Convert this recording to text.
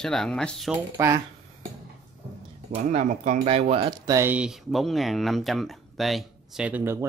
Sẽ là máy số 3, vẫn là một con Daiwa ST 4500T, xe tương đương với.